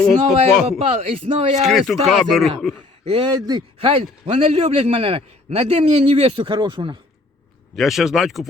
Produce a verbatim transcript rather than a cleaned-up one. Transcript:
Снова я попав. Попал, і снова я Скриту остался. Камеру. Е, ди- Хай вони люблять мене. Найди мені невесту хорошу. На. Я ще Надьку.